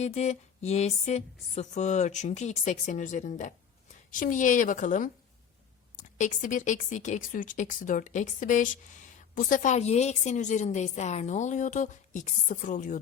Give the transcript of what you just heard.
7, y'si 0. Çünkü x ekseni üzerinde. Şimdi y'ye bakalım. Eksi 1, eksi 2, eksi 3, eksi 4, eksi 5. Bu sefer y ekseni üzerindeyse eğer ne oluyordu? X'i 0 oluyordu.